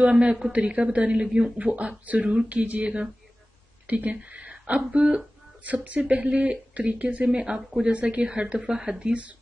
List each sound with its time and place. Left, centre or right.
0.0 s a woman's voice: right
7.2 s speech: centre